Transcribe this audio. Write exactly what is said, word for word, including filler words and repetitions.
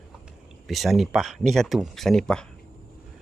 Pisang nipah. Ni satu pisang nipah.